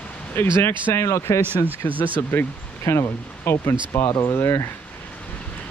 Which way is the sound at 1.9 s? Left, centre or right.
Right.